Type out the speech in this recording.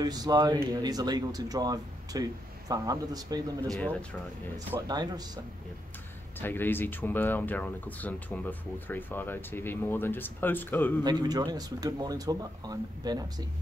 Slow. You know, it is illegal to drive too far under the speed limit as well. That's right. Yeah. It's quite dangerous. So. Yep. Take it easy, Toowoomba. I'm Daryl Nicholson, Toowoomba 4350 TV, more than just a postcode. Thank you for joining us with Good Morning Toowoomba. I'm Ben Apsey.